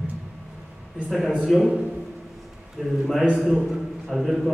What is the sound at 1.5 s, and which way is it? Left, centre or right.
Speech, centre.